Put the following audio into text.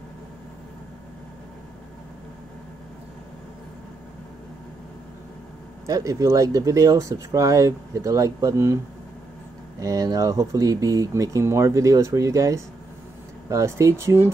If you like the video, subscribe, hit the like button, and I'll hopefully be making more videos for you guys. Stay tuned.